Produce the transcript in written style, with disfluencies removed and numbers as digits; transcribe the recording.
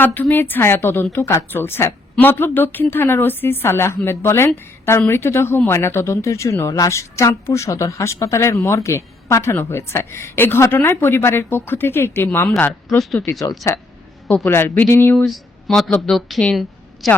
মাধ্যমে ছায়া তদন্ত কাজ চলছে। মতলব দক্ষিণ থানার ওসি সালেহ আহমেদ বলেন, তার মৃতদেহ ময়নাতদন্তের জন্য লাশ চাঁদপুর সদর হাসপাতালের মর্গে পাঠানো হয়েছে। এ ঘটনায় পরিবারের পক্ষ থেকে একটি মামলার প্রস্তুতি চলছে। Popular BD news, Matlab Dakshin.